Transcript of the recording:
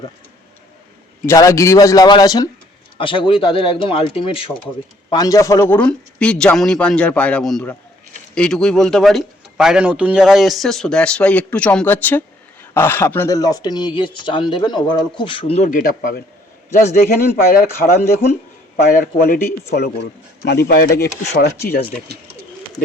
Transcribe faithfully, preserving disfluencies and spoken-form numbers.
যারা গিরিবাজ লাভার আছেন, আশা করি তাদের একদম আলটিমেট শখ হবে। পাঞ্জা ফলো করুন, পিচ জামুনি পাঞ্জার পায়রা বন্ধুরা, এইটুকুই বলতে পারি। পায়রা নতুন জায়গায় এসছে, so that's why একটু চমকাচ্ছে। আহ, আপনাদের লফটে নিয়ে গিয়ে চান দেবেন, ওভারঅল খুব সুন্দর গেট আপ পাবেন। জাস্ট দেখে নিন পায়রার খাড়ান দেখুন, পায়রার কোয়ালিটি ফলো করুন। মাদি পায়রাটাকে একটু সরাচ্ছি, জাস্ট দেখুন।